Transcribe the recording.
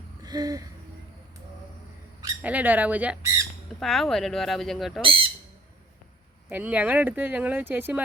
അല്ലേ ഡോറാ പൂജ? പാവമല്ലേ ഡോറാ പൂജ കേട്ടോ. ഞങ്ങളടുത്ത് ഞങ്ങൾ ചേച്ചിമാർ.